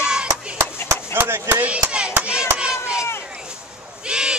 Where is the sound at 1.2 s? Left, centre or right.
Right.